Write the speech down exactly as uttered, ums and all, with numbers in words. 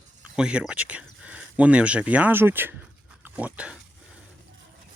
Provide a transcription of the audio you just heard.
Огірочки. Вони вже в'яжуть. От.